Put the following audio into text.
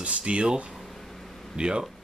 Of Steel. Yep.